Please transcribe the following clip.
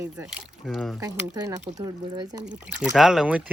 જાય. હા. કઈ ધોઈ નાખું, ધૂળ બૂળ હોય જાય ને બધું. એ તો હાલે હું.